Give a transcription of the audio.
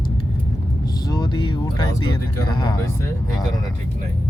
যদি উঠাই দিয়ে থাকে, রাজনৈতিক কারণে হ্যাঁ, উঠাইছে, এই কারণে ঠিক নাই।